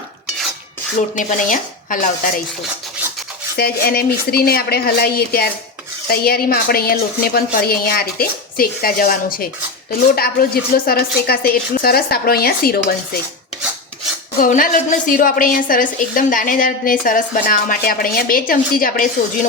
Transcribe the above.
લોટને પણ અહીંયા હલાવતા રહીશું. સહેજ એને મિશ્રીને આપણે હલાવીએ ત્યાર તૈયારીમાં આપણે અહીંયા લોટને પણ ફરી અહીંયા આ રીતે શેકતા જવાનું છે. તો લોટ આપણો જેટલો સરસ શેકાશે એટલો સરસ આપણો અહીંયા શીરો બનશે. ઘઉંના લોટનો શીરો આપણે અહીંયા સરસ એકદમ દાણેદારને સરસ બનાવવા માટે આપણે અહીંયા 2 ચમચી જ આપણે સોજીનો.